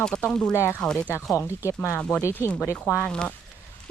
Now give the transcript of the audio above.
าก็ต้องดูแลเขาเด้จ้ะของที่เก็บมาบ่ได้ทิ้งบ่ได้ขว้างเนาะ.